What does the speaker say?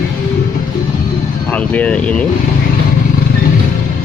Ambil ini.